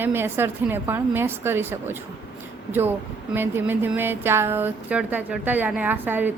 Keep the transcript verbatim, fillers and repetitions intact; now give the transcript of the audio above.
મેસરથીને પણ મેશ કરી શકો છો. જો મેં ધીમે ધીમે ચા ચડતા ચડતા જ આને આ સારી.